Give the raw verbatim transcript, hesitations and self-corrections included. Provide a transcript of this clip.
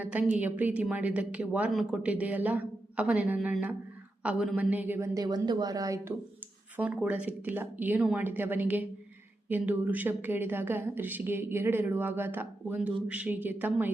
ತಂಗಿಯ ಪ್ರೀತಿ ಮಾಡಿದ್ದಕ್ಕೆ ವಾರ್ನ್ ಕೊಟ್ಟಿದ್ದೆಯಲ್ಲ, ಅವನೇ ನನ್ನಣ್ಣ. ಅವನು ಮನೆಗೆ ಬಂದೇ ಒಂದು ವಾರ ಆಯಿತು. ಫೋನ್ ಕೂಡ ಸಿಗ್ತಿಲ್ಲ. ಏನು ಮಾಡಿದೆ ಅವನಿಗೆ? ಎಂದು ಋಷಭ್ ಕೇಳಿದಾಗ ರಿಷಿಗೆ ಎರಡೆರಡು ಆಘಾತ. ಒಂದು, ಶ್ರೀಗೆ ತಮ್ಮ.